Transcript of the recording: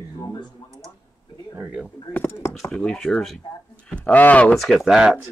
There we go. Mr. Leaf jersey. Oh, let's get that.